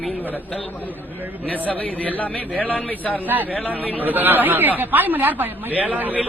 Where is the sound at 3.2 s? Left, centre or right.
Right.